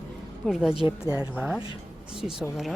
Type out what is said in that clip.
Burada cepler var. Süs olarak.